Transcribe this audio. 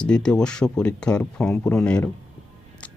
দ্বিতীয় বর্ষ পরীক্ষার ফর্ম পূরণের।